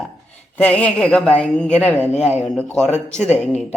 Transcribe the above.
തേങ്ങയ്ക്കൊക്കെ ഭയങ്കര വിലയായതുകൊണ്ട് കുറച്ച് തേങ്ങ.